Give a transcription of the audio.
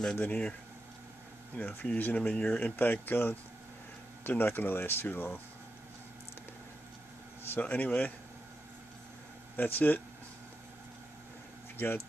Recommending here. You know, if you're using them in your impact gun, they're not going to last too long. So anyway, that's it. If you got